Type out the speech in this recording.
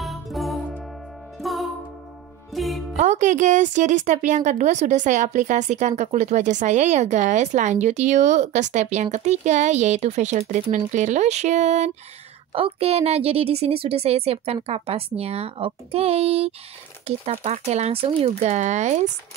Oke guys, jadi step yang kedua sudah saya aplikasikan ke kulit wajah saya ya guys. Lanjut yuk ke step yang ketiga, yaitu facial treatment clear lotion. Oke, nah jadi di sini sudah saya siapkan kapasnya. Oke, kita pakai langsung yuk guys.